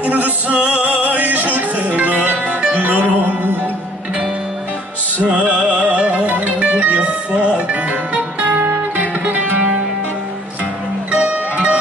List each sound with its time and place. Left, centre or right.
0.0 s music: right
5.2 s music: right
11.1 s music: right